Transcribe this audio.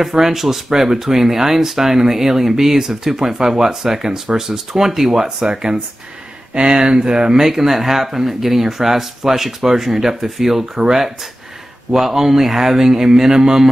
Differential spread between the Einstein and the AlienBees of 2.5 watt seconds versus 20 watt seconds, and making that happen, getting your flash exposure and your depth of field correct, while only having a minimum